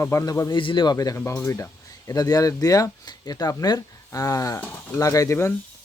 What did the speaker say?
বানাতে পারবেন ইজিলিভাবে। দেখেন ভাপা পিঠা এটা দেওয়া এটা আপনার লাগাই দেবেন।